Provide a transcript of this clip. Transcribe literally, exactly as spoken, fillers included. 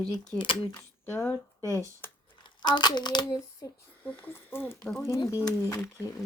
iki, üç, dört, beş. altı, yedi, sekiz, dokuz, on, Bakayım bir, iki,